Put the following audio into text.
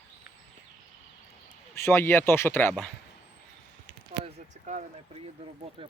Все є то, що треба. Хто зацікавлений, приїде роботу, я.